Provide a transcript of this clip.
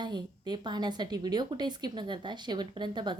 आहे ते पाहण्यासाठी व्हिडिओ कुठे स्किप न करता शेवटपर्यंत बघा.